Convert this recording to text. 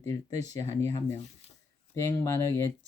뛸 듯이 아니하며 백만억.